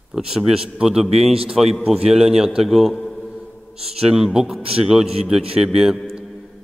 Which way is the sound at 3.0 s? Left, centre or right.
Centre.